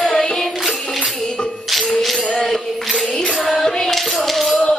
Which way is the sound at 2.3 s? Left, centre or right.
Centre.